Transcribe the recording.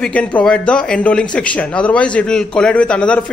We can provide the enrolling section. Otherwise it will collide with another